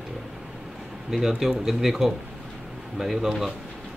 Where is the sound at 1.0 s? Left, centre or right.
Centre.